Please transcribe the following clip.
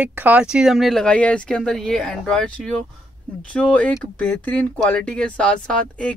एक खास चीज़ हमने लगाई है इसके अंदर, ये एंड्रॉयड स्टीरियो, जो एक बेहतरीन क्वालिटी के साथ साथ एक